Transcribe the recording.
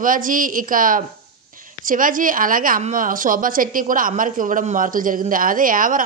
శివాజీ అలాగే అమ్మ శోభా శెట్టి కూడా అమర్కి ఇవ్వడం మార్కులు జరిగింది. అదే యావర్.